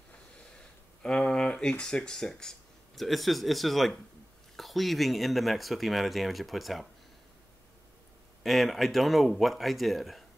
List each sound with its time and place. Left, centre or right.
1.0 s speech: centre
3.0 s speech: centre
8.4 s speech: centre